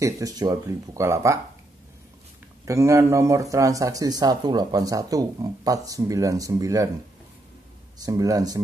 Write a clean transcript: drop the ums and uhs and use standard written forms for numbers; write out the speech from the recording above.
Situs jual beli Bukalapak dengan nomor transaksi 181 499 99.